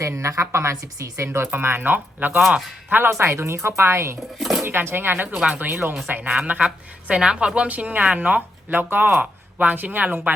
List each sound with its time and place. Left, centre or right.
0.0 s a woman's voice: right
1.5 s speech: right
3.1 s a woman's voice: right
4.4 s speech: centre
4.6 s speech: right
5.3 s a woman's voice: centre
6.3 s a woman's voice: centre